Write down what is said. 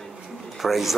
Praise.